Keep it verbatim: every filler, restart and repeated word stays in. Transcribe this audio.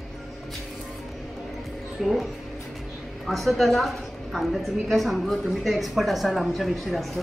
सो असं त्याला कांद्याचं मी काय सांगू, तुम्ही ते एक्सपर्ट असाल आमच्यापेक्षा जास्त.